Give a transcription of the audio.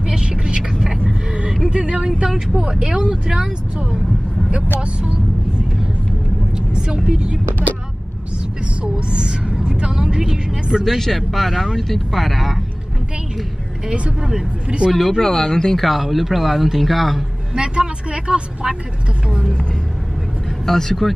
Minha xícara de café. Entendeu? Então, tipo, eu no trânsito, eu posso ser um perigo para as pessoas. Então eu não dirijo nesse O importante é parar onde tem que parar. Entende? Esse é o problema. Por isso olhou pra lá, não tem carro. Olhou pra lá, não tem carro. Mas tá, mas cadê aquelas placas que tu tá falando? Elas ficam